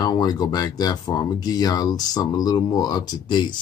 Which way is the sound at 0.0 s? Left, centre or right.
Centre.